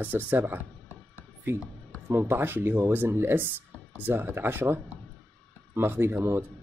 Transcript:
يصير 7 في 18 اللي هو وزن ال S زائد 10 ماخذين لها mod.